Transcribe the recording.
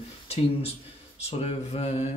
Teams sort of